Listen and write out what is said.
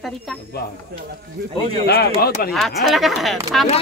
तरीका। वाह, बहुत बढ़िया, अच्छा लगा है।